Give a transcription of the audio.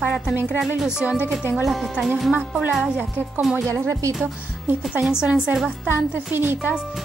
Para también crear la ilusión de que tengo las pestañas más pobladas, ya que, como ya les repito, mis pestañas suelen ser bastante finitas.